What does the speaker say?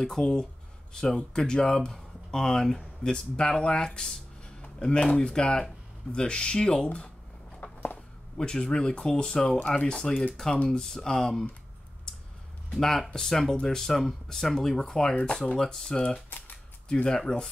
Cool. So good job on this Battlax. And then we've got the shield, which is really cool. So obviously it comes not assembled. There's some assembly required. So let's do that real